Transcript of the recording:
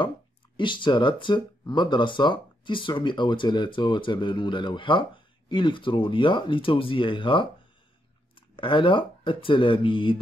اشترت مدرسة 983 لوحة إلكترونية لتوزيعها على التلاميذ.